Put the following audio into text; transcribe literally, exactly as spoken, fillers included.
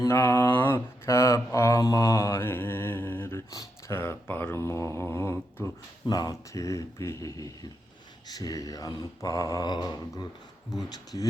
না খ্যাপা মায়ের খ্যাপার মতো না খেপে, সে আন পাগল বুঝকি।